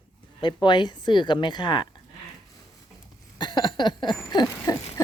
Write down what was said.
ไปปล่อยซื้อกับแม่ค้า